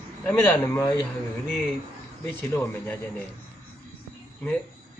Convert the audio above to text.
တၢ်မ့ၢ်သးနမၢယဟးဂ့ၤကရံၣ်ဘ့ၣ်ဆ့လိာ်မဲာ်ညါကဲန့ၣ်, မ့ၢ်